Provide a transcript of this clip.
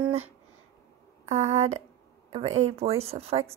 Add a voice effects.